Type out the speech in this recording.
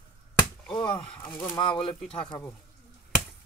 ও, আমগো মা বলে পিঠা খাবো।